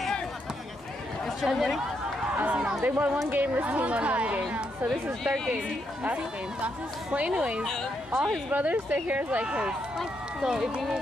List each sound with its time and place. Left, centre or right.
1.4 s speech: centre
2.3 s speech: right
2.8 s a woman's voice: right
5.2 s speech: centre
6.0 s speech: right
7.6 s speech: centre
8.5 s a woman's voice: right
9.9 s speech: centre